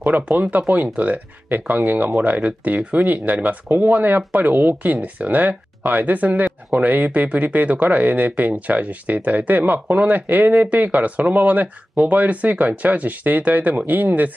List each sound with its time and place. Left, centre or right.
0.0 s speech: right